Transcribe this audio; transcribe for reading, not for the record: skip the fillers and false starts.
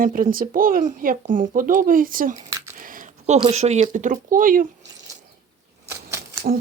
Не принциповим, як кому подобається, в кого що є під рукою.